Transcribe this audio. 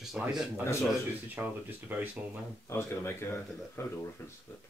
Just like I don't know if it was a child or just a very small man. I was going to make a Hodor reference, but.